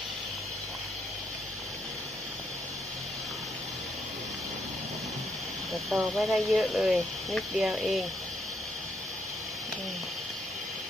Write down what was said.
สตอไม่ได้เยอะเลย นิดเดียวเอง